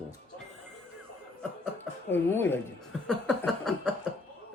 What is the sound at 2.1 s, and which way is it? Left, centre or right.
Speech, centre.